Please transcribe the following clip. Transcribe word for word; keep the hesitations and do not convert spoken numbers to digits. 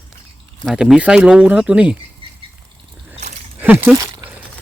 น่าจะมีไส้โลนะครับตัวนี้